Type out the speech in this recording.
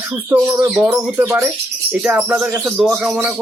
সুস্থভাবে বড় হতে পারে, এটা আপনাদের কাছে দোয়া কামনা।